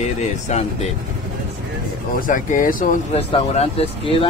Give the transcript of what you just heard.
Interesante. O sea que esos restaurantes quedan.